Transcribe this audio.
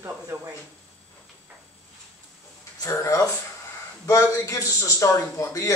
But with a way. Fair enough. But it gives us a starting point. But yeah.